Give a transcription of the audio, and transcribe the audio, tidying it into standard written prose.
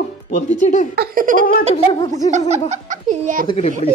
പൊന്തിച്ചിട്ട്. ഇല്ല.